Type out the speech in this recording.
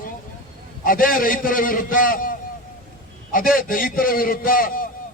ಅದೇ ರೈತರ ವಿರುದ್ಧ, ಅದೇ ದಲಿತರ ವಿರುದ್ಧ.